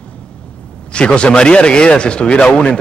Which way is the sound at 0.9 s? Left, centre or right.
Left.